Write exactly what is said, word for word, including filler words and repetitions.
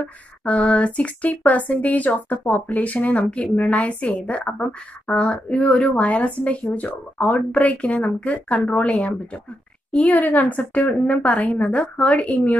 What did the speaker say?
Sixty percentage of the പോപ്പുലേഷനെ നമുക്ക് immunise ചെയ്ത് അപ്പം ഈ ഒരു വൈറസിൻ്റെ ഹ്യൂജ് ഔട്ട് ബ്രേക്കിനെ നമുക്ക് കൺട്രോൾ ചെയ്യാൻ പറ്റും. ഈ ഒരു കൺസെപ്റ്റ് എന്ന് പറയുന്നത് ഹേർഡ് ഇമ്മ്യൂണിറ്റി.